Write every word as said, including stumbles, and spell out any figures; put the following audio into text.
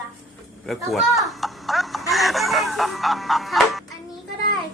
แล้วกวด ก็อะไรก็ได้ที่ทำอันนี้ก็ได้